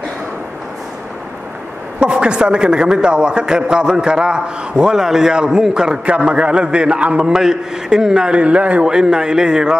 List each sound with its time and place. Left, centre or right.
2.0 s a man's voice: centre
8.8 s a man's voice: centre